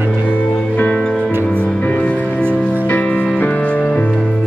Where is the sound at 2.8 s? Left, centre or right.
Left.